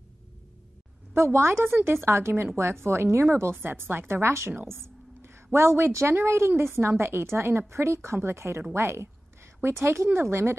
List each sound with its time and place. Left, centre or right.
1.1 s speech: right
1.7 s speech: right
2.0 s speech: right